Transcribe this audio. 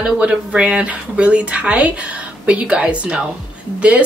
Of would have ran really tight, but you guys know this.